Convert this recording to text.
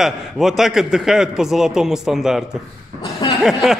Вот так отдыхают по золотому стандарту.